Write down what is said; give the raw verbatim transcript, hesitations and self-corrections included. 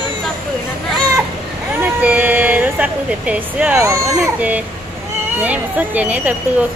Nó chè nó sao cũng phải phải xíu nó chè nè một số chè nè từ từ.